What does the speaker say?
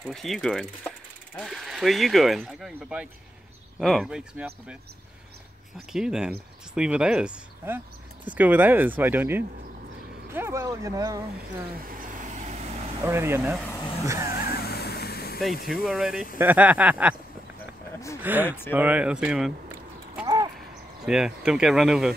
Where are you going? Huh? Where are you going? I'm going by bike. Oh. It wakes me up a bit. Fuck you then. Just leave without us. Huh? Just go without us, why don't you? Yeah, well, you know, it's already enough. Day 2 already. Right, see you later. All right, I'll see you, man. Yeah, don't get run over.